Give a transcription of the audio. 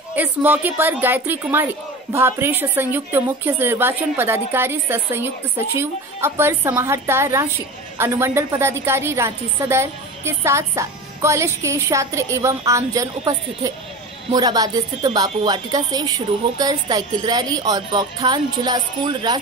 इस मौके पर गायत्री कुमारी, भाप्रेश संयुक्त मुख्य निर्वाचन पदाधिकारी सह संयुक्त सचिव अपर समाहर्ता रांची, अनुमंडल पदाधिकारी रांची सदर के साथ साथ कॉलेज के छात्र एवं आमजन उपस्थित थे। मोराबाद स्थित बापू वाटिका से शुरू होकर साइकिल रैली और वॉकथान जिला स्कूल।